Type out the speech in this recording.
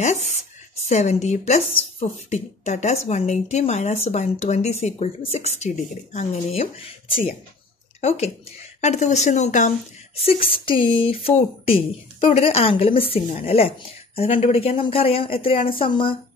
Minus 70 plus 50, that is 180 minus 120 is equal to 60 degree. അങ്ങനെയും ചെയ്യാം. Okay, അടുത്ത question നോക്കാം. 60 40. ഇപ്പോൾ ഇവിടെ ഒരു ആംഗിൾ മിസ്സിംഗ് ആണ് അല്ലേ? അത് കണ്ടുപിടിക്കാൻ നമുക്കറിയാം എത്രയാണ് സമ്മ.